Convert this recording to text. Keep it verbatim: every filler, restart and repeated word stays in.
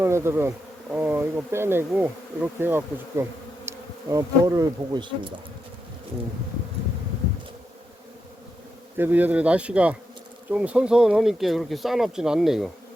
애들은 어, 이거 빼내고 이렇게 해갖고 지금 어, 벌을 보고 있습니다. 음. 그래도 얘들이 날씨가 좀 선선하니까 그렇게 싸납진 않네요.